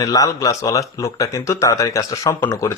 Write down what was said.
লাল গ্লাসওয়ালা লোকটা কিন্তু তাড়াতাড়ি কাজটা সম্পন্ন করেছে।